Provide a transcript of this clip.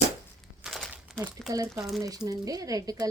Next colour combination అండి, red colour.